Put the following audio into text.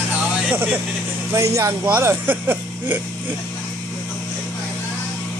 Nay nhàn quá rồi.